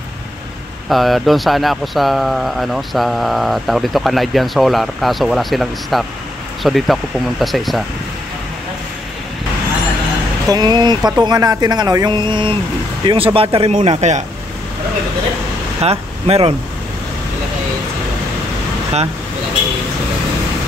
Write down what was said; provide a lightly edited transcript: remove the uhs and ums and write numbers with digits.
Doon sana ako sa ano, sa tawag dito, Canadian Solar, kaso wala silang stock. So dito ako pumunta sa isa. Kung patungan natin ng ano, yung sa battery muna kaya. Ha? Meron. Ha?